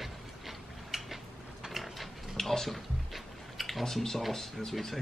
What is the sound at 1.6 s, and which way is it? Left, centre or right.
Ratchet, centre.